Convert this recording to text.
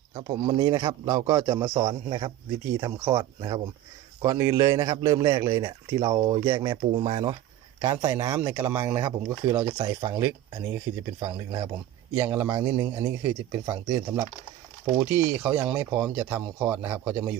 ครับผมวันนี้นะครับเราก็จะมาสอนนะครับวิธีทำคลอดนะครับผมก่อนอื่นเลยนะครับ เริ่มแรกเลยเนี่ยที่เราแยกแม่ปูมาเนาะการใส่น้ำในกระมังนะครับ ผมก็คือเราจะใส่ฝั่งลึก อันนี้ก็คือจะเป็นฝั่งลึกนะครับ ผมเอียงกระมังนิดนึงอันนี้ก็คือจะเป็นฝั่งตื้นสำหรับปูที่เขายังไม่พร้อมจะทำคลอดนะครับเขาจะมาอยู่